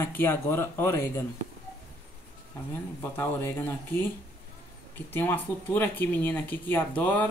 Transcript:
Aqui agora orégano. Tá vendo? Vou botar orégano aqui. Que tem uma futura aqui, menina aqui, que adora.